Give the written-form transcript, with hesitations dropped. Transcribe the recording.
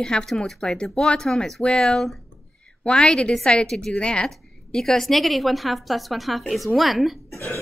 You have to multiply the bottom as well. Why they decided to do that? Because negative 1/2 plus 1/2 is 1.